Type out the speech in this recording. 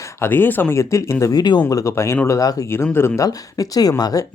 அதே சமயத்தில் இந்த வீடியோ உங்களுக்கு பயனுள்ளதாக இருந்திருந்தால் நிச்சயமாக.